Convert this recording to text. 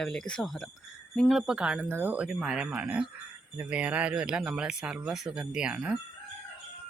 ലേക്ക് സ്വാഗതം. നിങ്ങളിപ്പോൾ കാണുന്നത് ഒരു മരമാണ്. ഇത് വേറെ ആരുമല്ല, നമ്മളെ സർവ്വസുഗന്ധിയാണ്.